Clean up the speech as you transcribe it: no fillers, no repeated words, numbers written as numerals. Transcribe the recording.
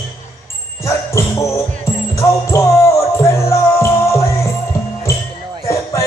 ฉันปลูกข้าวโพดเป็นร้อย แต่ไป